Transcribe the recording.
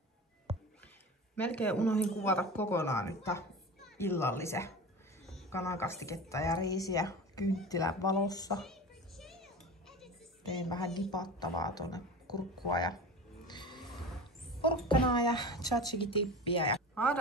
Melkein unohdin kuvata kokonaan nyt illallisen kanakastiketta ja riisiä kynttilän valossa. Tein vähän dipattavaa tuonne kurkkua ja porkkanaa ja tzatziki-tippiä. Ja